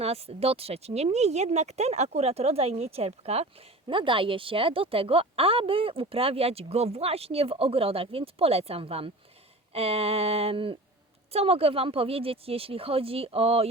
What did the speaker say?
Nas dotrzeć. Niemniej jednak ten akurat rodzaj niecierpka nadaje się do tego, aby uprawiać go właśnie w ogrodach, więc polecam Wam. Co mogę Wam powiedzieć, jeśli chodzi o